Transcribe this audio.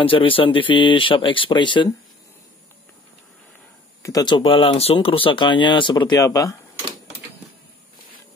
Servisan TV Sharp Expression. Kita coba langsung kerusakannya seperti apa.